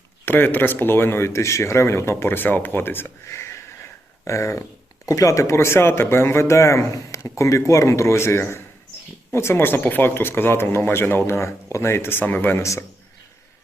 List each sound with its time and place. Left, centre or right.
0.3 s speech: left